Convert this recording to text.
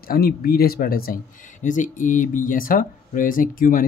अनि बी ड्यासबाट चाहिँ यो चाहिँ एबी यहाँ छ र यो चाहिँ क्यूमा।